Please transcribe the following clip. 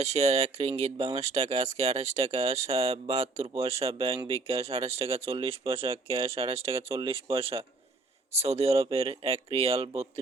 মালয়েশিয়ার 1 রিঙ্গিত বাংলাদেশ টাকা আজকে 28 টাকা 72 পয়সা, ব্যাংক বিকাশ 28 টাকা 40 পয়সা, ক্যাশ 28 টাকা 40 পয়সা। সৌদি আরবের 1 রিয়াল 32।